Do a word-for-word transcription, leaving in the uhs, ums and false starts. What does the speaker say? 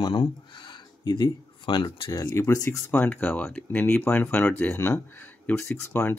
మనం ఇది find out చేయాలి. ఇప్పుడు సిక్స్ పాయింట్ కావాలి. నేను ఈ point find out చేసిన, ఇప్పుడు సిక్స్ పాయింట్.